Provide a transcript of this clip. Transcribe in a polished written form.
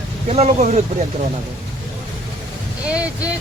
કેટલા લોકો વિરુદ્ધ ફરિયાદ કરવાના છે? એ જે.